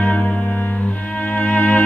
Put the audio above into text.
(no speech)